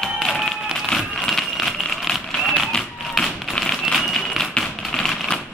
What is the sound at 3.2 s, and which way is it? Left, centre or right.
Tap, centre.